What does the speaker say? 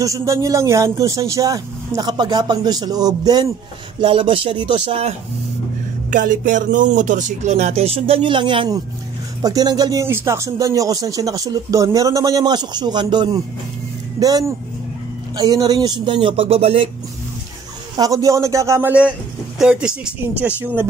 Susundan nyo lang yan kung saan siya nakapagapang doon sa loob. Then, lalabas siya dito sa caliper ng motorsiklo natin. Sundan nyo lang yan. Pag tinanggal nyo yung stock, sundan nyo kung saan siya nakasulot doon. Meron naman yung mga suksukan doon. Then, ayun na rin yung sundan nyo. Pagbabalik. Ako di ako nagkakamali, 36 inches yung